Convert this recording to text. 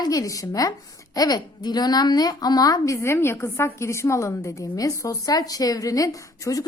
Gelişimi. Evet, dil önemli ama bizim yakınsak gelişim alanı dediğimiz sosyal çevrenin çocuk